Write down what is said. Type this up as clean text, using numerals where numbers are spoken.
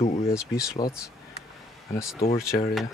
Two USB slots and a storage area.